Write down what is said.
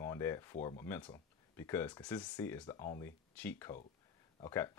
On that for momentum, because consistency is the only cheat code. Okay.